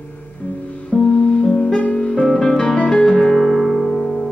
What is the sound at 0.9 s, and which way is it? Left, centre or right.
Music, centre.